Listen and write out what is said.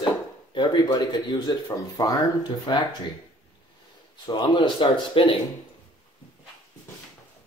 Everybody could use it from farm to factory. So I'm going to start spinning.